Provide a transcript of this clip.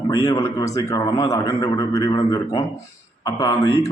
மைய விலக்கு விசை காரணமாக அது அகன்று விரிவடைந்திருக்கும். அப்போ அந்த.